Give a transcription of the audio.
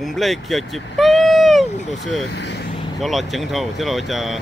Nplej kiag ces poob nkaus xwb. Cov los ceev dhau thiab los cas.